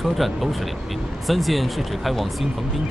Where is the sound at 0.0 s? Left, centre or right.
Centre.